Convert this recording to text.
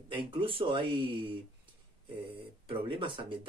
E incluso hay problemas ambientales.